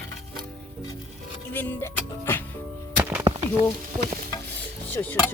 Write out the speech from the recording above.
ഇതിന്റെ അയ്യോ പോയി. ശ്ശോ, ശ്ശോ, ശ്ശോ.